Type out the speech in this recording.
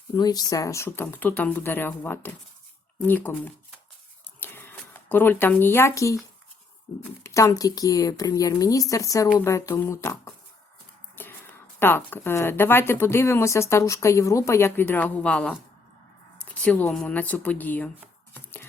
Ну і все, що там, хто там буде реагувати? Нікому. Король там ніякий, там тільки прем'єр-міністр це робить, тому так. Так, давайте подивимося, старушка Європа як відреагувала в цілому на цю подію.